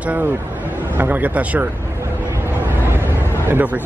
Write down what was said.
Toad. I'm gonna get that shirt. And over